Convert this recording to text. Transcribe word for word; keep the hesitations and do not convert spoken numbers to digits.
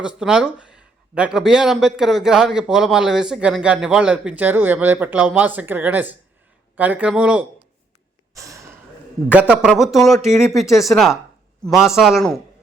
వస్తున్నారు. Doctor BR Ambedkar విగ్రహానికి పూలమాలలు వేసి ఘనంగా నివాళులర్పించారు ఎమ్మెల్యే పెట్ల ఉమాశంకర్ గణేష్. కార్యక్రమంలో గత ప్రభుత్వంలో టీడీపీ చేసిన మోసాలను.